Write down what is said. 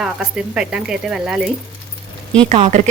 ఆకాశ దీపం పెట్టడానికి అయితే వెళ్ళాలి. ఈ కాకరకాయ.